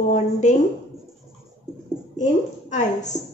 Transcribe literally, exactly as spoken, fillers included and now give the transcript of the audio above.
Bonding in ice.